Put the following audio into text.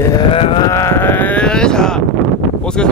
お疲れ。